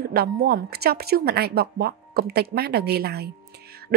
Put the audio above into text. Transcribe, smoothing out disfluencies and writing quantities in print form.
ដ៏មាំខ្យល់ព្យុះមិនអាចបោកបក់កម្ទេចបានដោយងាយឡើយ។